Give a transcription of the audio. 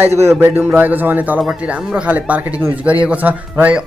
साइजको यो बेडरुम रहेको छ भने तलपट्टि राम्रो खाले पार्केटिङ युज गरिएको छ र।